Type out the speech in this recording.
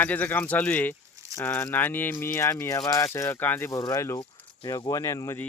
कांद्याचं काम चालू आहे. नानी, मी, आम्ही या बा असं कांदे भरू राहिलो या गोण्यांमध्ये.